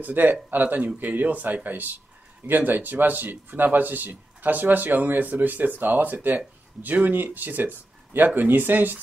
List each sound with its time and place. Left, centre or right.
0.0 s speech: right